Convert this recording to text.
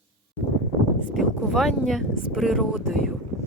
Спілкування з природою.